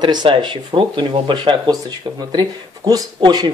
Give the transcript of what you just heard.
Потрясающий фрукт, у него большая косточка внутри. Вкус очень